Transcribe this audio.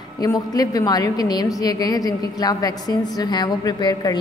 ये मुख्तलिफ़ बीमारियों के नेम्स दिए गए हैं जिनके ख़िलाफ़ वैक्सीन्स जो हैं वो प्रिपेयर कर।